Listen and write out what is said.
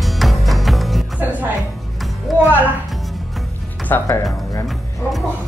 Selesai. Walah. Capek kamu kan? Lemah.